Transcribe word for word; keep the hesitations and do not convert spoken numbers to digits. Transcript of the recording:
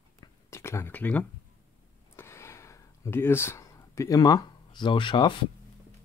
Die kleine Klinge. Und die ist wie immer sauscharf.